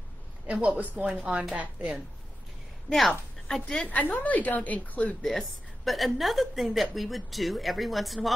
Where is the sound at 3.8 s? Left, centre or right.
Left.